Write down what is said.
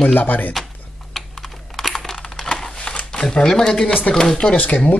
En la pared. El problema que tiene este conector es que en